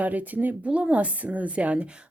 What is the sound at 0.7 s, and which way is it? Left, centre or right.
Speech, right.